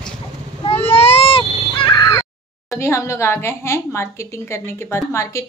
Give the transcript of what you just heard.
अभी हम लोग आ गए हैं मार्केटिंग करने के बाद। मार्केट।